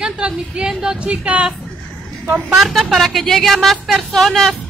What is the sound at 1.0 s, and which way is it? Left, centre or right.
Speech, right.